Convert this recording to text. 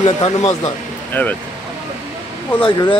Tanımazlar. Evet. Ona göre.